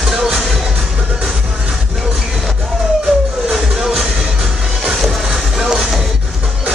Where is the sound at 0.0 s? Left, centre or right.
Centre.